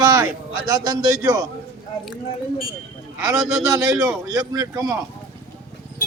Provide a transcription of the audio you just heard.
ભાઈ, આ દાદાને દઈ ગયો. હાલો દાદા, લઈ લો, એક મિનિટ કમો.